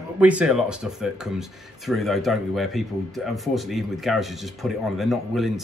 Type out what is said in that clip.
We see a lot of stuff that comes through though, don't we, where people, unfortunately, even with garages, just put it on. They're not willing